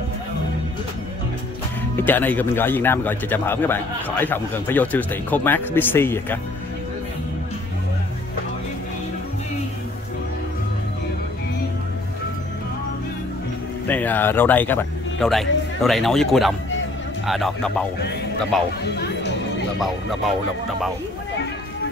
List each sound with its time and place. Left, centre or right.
2.0 s speech: centre
13.8 s speech: centre
19.8 s speech: centre